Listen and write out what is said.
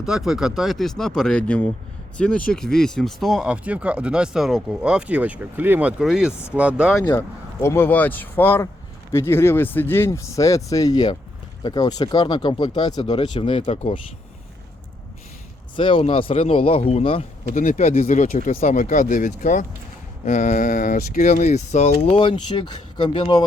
Так ви катаєтесь на передньому. Цінничок 8100, автівка 11 року. Автівочка, клімат, круїз, складання, омивач фар, підігріви сидінь, все це є. Така от шикарна комплектація, до речі, в неї також. Це у нас Renault Laguna, 1,5 дизельочок, той самий К9К. Шкіряний салончик комбінований.